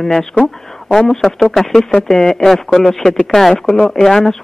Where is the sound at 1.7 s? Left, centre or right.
Centre.